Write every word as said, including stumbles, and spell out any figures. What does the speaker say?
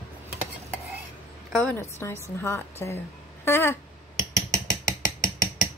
Oh, and it's nice and hot too.